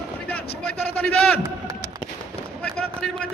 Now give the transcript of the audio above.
সবাই করতালি দেন, সবাই করতালির।